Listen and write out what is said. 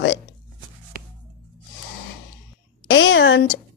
it. And